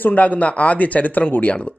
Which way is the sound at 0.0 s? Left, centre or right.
Left.